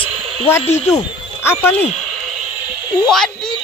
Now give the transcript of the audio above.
Wadiduh, apa nih? Wadiduh.